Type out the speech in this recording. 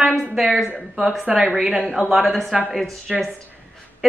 There's books that I read, and a lot of the stuff, it's